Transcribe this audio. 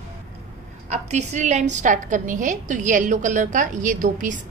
अब तीसरी line start करनी है तो येलो कलर का ये 2 पीस।